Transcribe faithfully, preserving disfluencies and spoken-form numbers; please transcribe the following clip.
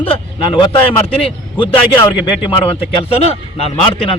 ನಾನು ಒತ್ತಾಯ ಮಾಡ್ತೀನಿ. ಖುದ್ದಾಗಿ ಅವ್ರಿಗೆ ಭೇಟಿ ಮಾಡುವಂಥ ಕೆಲಸನೂ ನಾನು ಮಾಡ್ತೀನಿ.